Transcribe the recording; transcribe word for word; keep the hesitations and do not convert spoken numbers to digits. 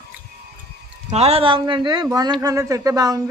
చాలా బాగుందండి. బోండం కన్నా చట్నీ బాగుంది.